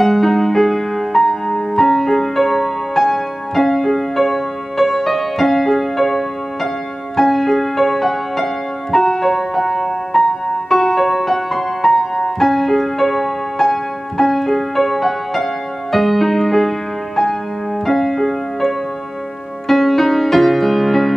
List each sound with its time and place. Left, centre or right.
0.0 s music: centre